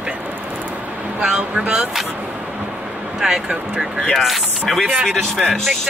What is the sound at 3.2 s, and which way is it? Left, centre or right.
Speech, centre.